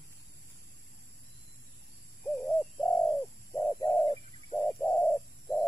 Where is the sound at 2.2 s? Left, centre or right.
Centre.